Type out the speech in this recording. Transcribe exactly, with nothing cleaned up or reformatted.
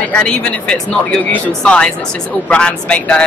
And even if it's not your usual size, it's just all brands make their